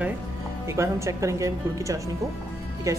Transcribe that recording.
एक बार हम चेक करेंगे गुड़ की चाशनी को कि कैसी।